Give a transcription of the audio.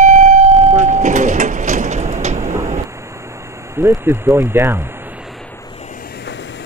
First floor. Lift is going down.